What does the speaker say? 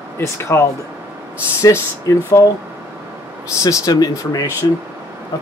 It's called sysinfo, system information.